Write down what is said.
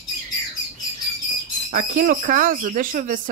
Aqui no caso, deixa eu ver se